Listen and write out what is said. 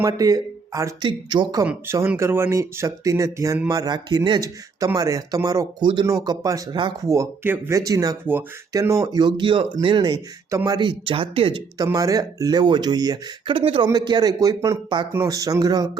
માટે આર્થિક જોખમ સહન કરવાની શક્તિને ધ્યાનમાં રાખીને જ તમારે તમારો ખુદનો કપાસ રાખવો કે વેચી નાખવો તેનો યોગ્ય નિર્ણય તમારી જાતે જ તમારે લેવો જોઈએ. ખેડૂત મિત્રો, અમે ક્યારેય કોઈ પણ પાકનો સંગ્રહ